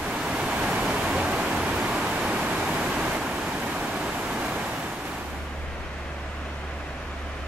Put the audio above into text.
(no speech)